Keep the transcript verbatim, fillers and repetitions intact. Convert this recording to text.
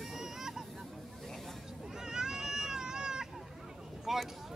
Fight.